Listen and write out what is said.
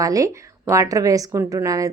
Water వేసుకుంటున్నాను.